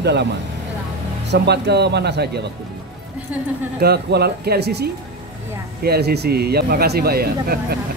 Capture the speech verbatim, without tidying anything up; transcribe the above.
Udah lama. Sempat ke mana saja waktu dulu? Ke Kuala K L C C? Iya. K L C C. Ya, makasih, Pak, ya.